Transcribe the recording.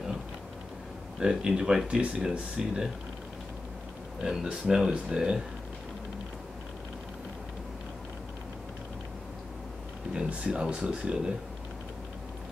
The gingivitis, you can see there, and the smell is there. You can see ulcers here, there.